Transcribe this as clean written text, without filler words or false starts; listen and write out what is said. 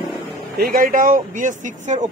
এই গাড়িটাও BS6 এর।